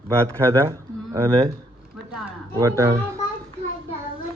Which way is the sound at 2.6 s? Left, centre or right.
Centre.